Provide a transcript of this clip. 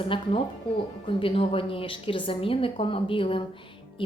На кнопку комбіновані шкірзамінником білим. І